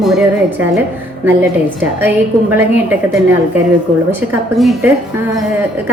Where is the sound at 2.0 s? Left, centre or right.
Centre.